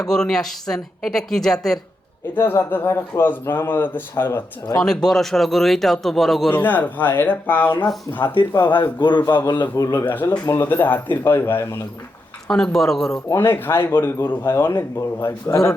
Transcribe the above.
গরু নিয়ে আসছেন, এটা কি জাতের? এটা জাতে ভাই, এটা ক্রস ব্রাহ্মা জাতের ষাঁড় বাচ্চা ভাই। অনেক বড় সড়ো গরু, এটাও তো বড় গরু। পিলার ভাই, এটা পাও না হাতির পা ভাই, গরুর পা বললে ভুল হবে, আসলে মূলত এটা হাতির পাই ভাই মনে করি। অনেক বড় গরু, অনেক হাই বডির গরু ভাই, অনেক বড় ভাই।